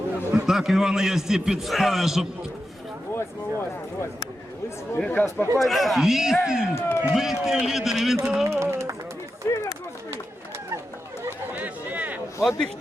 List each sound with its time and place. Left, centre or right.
0.4 s a man's voice: centre
3.1 s speech: left
4.9 s speech: left
5.5 s a man's voice: centre
6.8 s speech: left
7.1 s a man's voice: centre
8.4 s a sound: right
9.5 s a sound: left
11.5 s chatter: right
12.4 s a man's voice: centre